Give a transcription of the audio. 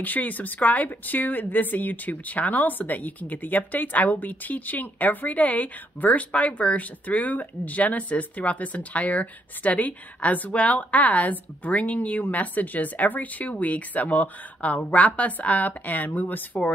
Make sure you subscribe to this YouTube channel so that you can get the updates. I will be teaching every day, verse by verse, through Genesis throughout this entire study, as well as bringing you messages every 2 weeks that will wrap us up and move us forward.